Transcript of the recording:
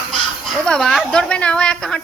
ও বাবা, আর ধরবে না, ও এক।